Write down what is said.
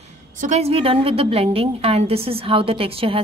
So guys, we're done with the blending and this is how the texture has